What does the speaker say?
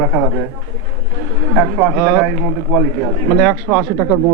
রাখা যাবে। 180 টাকা এর মধ্যে কোয়ালিটি আছে। মানে 180 টাকার।